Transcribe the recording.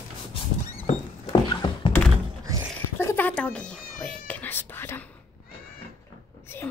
Look at that doggy. Wait, can I spot him? See him?